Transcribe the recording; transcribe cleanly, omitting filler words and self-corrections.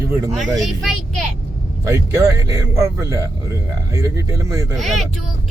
വിടുന്നതായിരിക്കും. 5K. 5K ആയാലും കുഴപ്പമില്ല, ഒരു 1000 കിട്ടിയാലും മതി തൽക്കാലം. 2K.